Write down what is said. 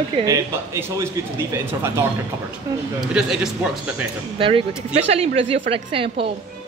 But it's always good to leave it in sort of a darker cupboard. It just works a bit better. Very good. Especially in Brazil, for example.